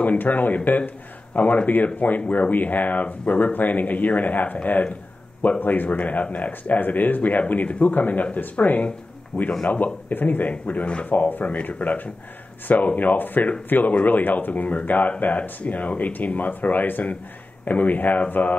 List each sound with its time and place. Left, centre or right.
0.0 s a man's voice: left
5.6 s speech: left
9.3 s a man's voice: left
10.0 s speech: left
11.4 s speech: left